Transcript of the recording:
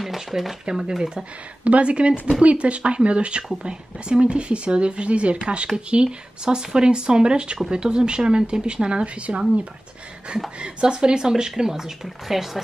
Menos coisas, porque é uma gaveta basicamente de glitters. Ai meu Deus, desculpem, vai ser muito difícil, eu devo-vos dizer que acho que aqui só se forem sombras, desculpem, eu estou-vos a mexer ao mesmo tempo, isto não é nada profissional da minha parte. Só se forem sombras cremosas, porque de resto vai